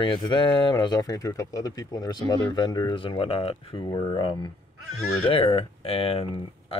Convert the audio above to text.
It to them, and I was offering it to a couple other people, and there were some other vendors and whatnot who were there, and